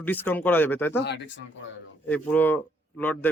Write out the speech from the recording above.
Discount করা যাবে, তাই তো? হ্যাঁ, ডিসকাউন্ট করা যাবে। এই পুরো লট।